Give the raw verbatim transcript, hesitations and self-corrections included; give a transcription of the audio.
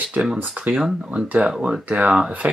Demonstrieren und der, der Effekt.